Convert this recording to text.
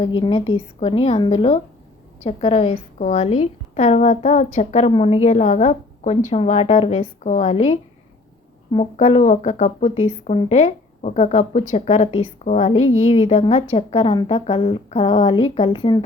గిన్నె తీసుకొని అందులో చక్కెర వేసుకోవాలి. తర్వాత చక్కెర మునిగేలాగా కొంచెం వాటర్ వేసుకోవాలి. ముక్కలు ఒక కప్పు తీసుకుంటే ఒక కప్పు చక్కెర తీసుకోవాలి. ఈ విధంగా చక్కెర అంతా కలవాలి. కలిసిన.